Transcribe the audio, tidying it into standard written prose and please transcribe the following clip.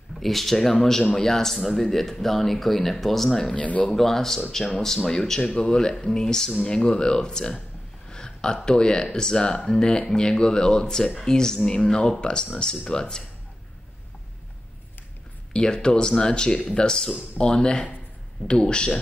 Iz čega možemo jasno vidjeti da oni koji ne poznaju njegov glas, o čemu smo jučer govorili, nisu njegove ovce. A to je za ne njegove ovce iznimno opasna situacija. Jer to znači da su one duše.